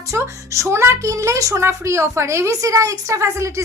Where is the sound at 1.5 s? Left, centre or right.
Right.